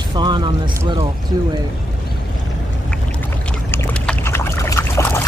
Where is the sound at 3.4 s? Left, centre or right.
Centre.